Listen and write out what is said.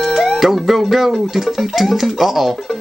Go, go, go! Uh-oh.